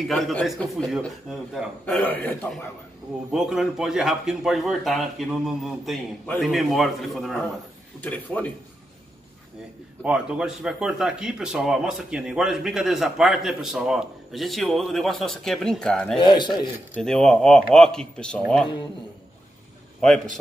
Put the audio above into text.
Em casa que eu até se confundiu. Então, o bom é que nós não pode errar, porque não pode voltar, né? Porque não tem memória o telefone da minha irmã. O telefone? É. Ó, então agora a gente vai cortar aqui, pessoal, ó, mostra aqui, né? Agora as brincadeiras à parte, né, pessoal, ó. O negócio nosso aqui é brincar, né? É isso aí. Entendeu? Ó, ó, ó aqui, pessoal, ó. Olha, pessoal.